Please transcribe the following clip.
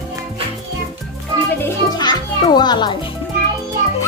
นี่ไปดิช้า ตัวอะไร